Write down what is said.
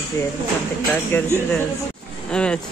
Diyelim. Sonra tekrar görüşürüz. Evet.